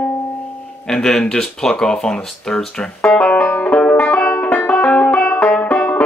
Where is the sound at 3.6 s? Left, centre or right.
Left.